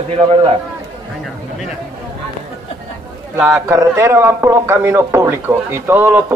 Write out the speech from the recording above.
Decir la verdad. Las carreteras van por los caminos públicos y todos los